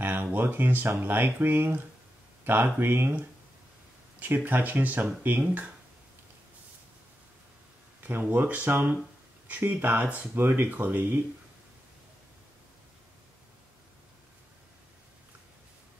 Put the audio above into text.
And working some light green, dark green, keep touching some ink. Can work some tree dots vertically.